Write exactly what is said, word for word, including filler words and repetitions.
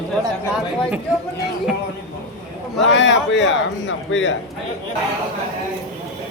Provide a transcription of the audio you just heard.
આયા પડ્યા, આમના પડ્યા.